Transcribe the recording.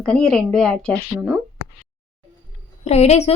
కానీ ఈ రెండు యాడ్ చేస్తున్నాను. ఫ్రైడేస్.